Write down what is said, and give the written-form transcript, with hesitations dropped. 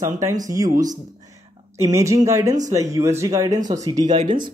Sometimes use imaging guidance like USG guidance or CT guidance.